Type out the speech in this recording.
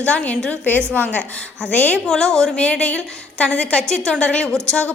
தான் என்று பேசுவாங்க. அதே போல் ஒரு மேடையில் தனது கட்சி தொண்டர்களை உற்சாக.